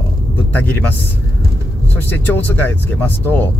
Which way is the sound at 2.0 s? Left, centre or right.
Centre.